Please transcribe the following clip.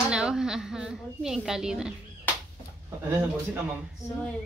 No, ajá, bien cálida. En esa bolsita, mamá.